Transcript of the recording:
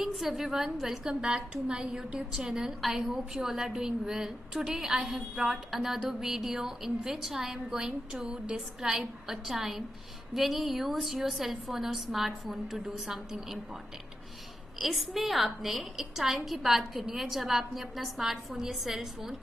Greetings everyone, welcome back to my YouTube channel. I hope you all are doing well. Today I have brought another video in which I am going to describe a time when you use your cell phone or smartphone to do something important. इसमें आपने एक time की बात करनी है जब आपने अपना स्मार्टफोन या सेल फोन।